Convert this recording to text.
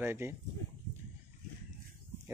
Variety.